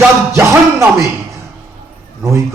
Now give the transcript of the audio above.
জাহান্নামে। নই।